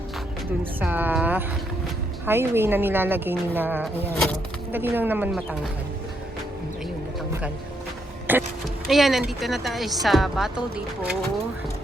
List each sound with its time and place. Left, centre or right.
0.8 s speech: centre
8.3 s vehicle: centre
8.9 s speech: centre